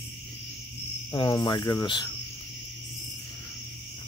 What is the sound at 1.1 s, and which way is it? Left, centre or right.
Cricket, centre.